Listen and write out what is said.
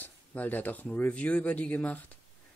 Weil der hat auch ein Review über die gemacht.